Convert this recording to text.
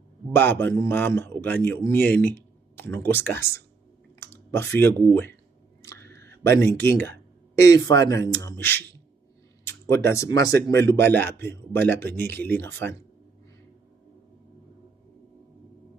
Ubaba nomama okanye umyeni nonkosikazi bafike kuwe banenkinga efana ncamashi, kodwa mase kumele ubalaphe, ubalaphe ngendlela engafani.